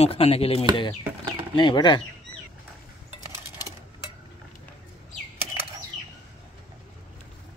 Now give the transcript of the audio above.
खाने के लिए मिलेगा नहीं बेटा।